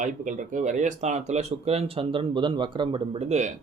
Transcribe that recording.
வாய்ப்புகள் இருக்குது. விரயஸ்தானத்தில் சுக்கிரன், சந்திரன், புதன் வக்ரம் விடும் பொழுது.